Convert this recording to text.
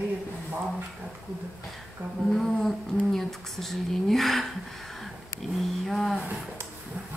Там бабушка, откуда? Кого? Ну, нет, к сожалению. Я.